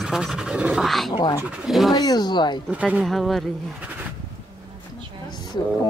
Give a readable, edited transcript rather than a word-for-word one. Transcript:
Ой, не нарезай. Да не говори. Все.